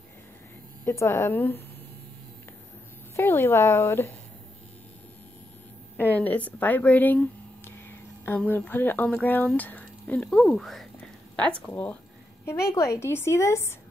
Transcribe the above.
It's fairly loud and it's vibrating. I'm gonna put it on the ground and ooh, that's cool. Hey Megwe, do you see this?